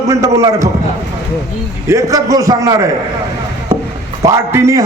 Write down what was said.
मिनिटं बोलणार आहे, फक्त एकच गोष्ट सांगणार आहे. पार्टीनी.